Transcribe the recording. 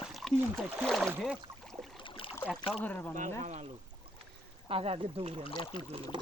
তিন চারটে রেখে একটাও ধরে পাবো না। আগে আগে দৌড়েন, এত দৌড়।